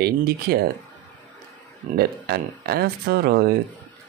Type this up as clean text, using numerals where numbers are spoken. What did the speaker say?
Indicate that an asteroid.